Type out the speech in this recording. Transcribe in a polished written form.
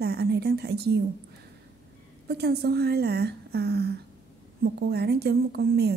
Là anh ấy đang thả diều. Bức tranh số 2 là một cô gái đang chơi với một con mèo.